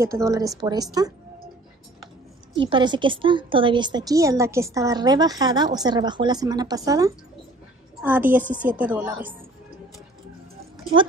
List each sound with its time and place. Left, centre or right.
0.0 s a woman's voice: centre
2.7 s a woman's voice: centre